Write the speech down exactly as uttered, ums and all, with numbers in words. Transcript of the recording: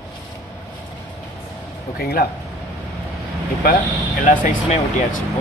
ஓகேங்களா? இப்போ எல்லா சைஸுமே ஒட்டியாச்சு.